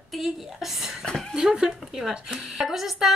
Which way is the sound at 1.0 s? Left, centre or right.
Centre.